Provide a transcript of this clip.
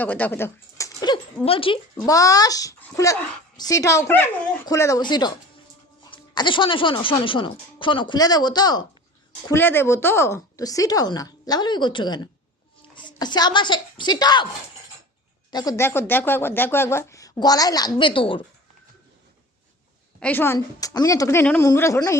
দেখো দেখো দেখো, একটু বলছি বস, খুলে সিট হও, খুলে খুলে দেবো, সিট হও। আচ্ছা শোনো শোনো শোনো শোনো শোনো, খুলে দেবো তো, খুলে দেবো তো, তো সিট হও না, লাফালাফি করছো কেন? আচ্ছা আবার সিট হও। দেখো দেখো দেখো একবার, দেখো একবার, গলায় লাগবে তোর। এই শোন, আমি না তোকে মুন্ডুটা ধরে না।